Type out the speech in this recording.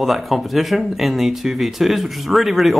That competition in the 2v2s, which was really, really